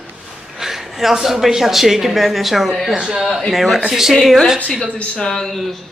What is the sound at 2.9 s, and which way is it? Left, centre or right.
Speech, right.